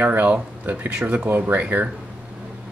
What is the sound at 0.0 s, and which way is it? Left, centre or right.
Speech, right.